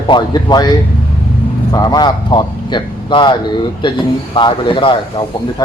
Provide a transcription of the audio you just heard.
ปล่อยยึดไว้ สามารถถอดเก็บได้หรือจะยิงตายไปเลยก็ได้เดี๋ยวผมจะใช้